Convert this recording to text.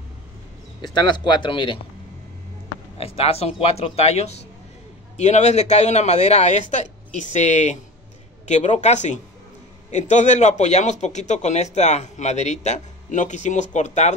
Están las cuatro, miren. Ahí está, son cuatro tallos. Y una vez le cae una madera a esta y se quebró casi. Entonces lo apoyamos poquito con esta maderita. No quisimos cortar.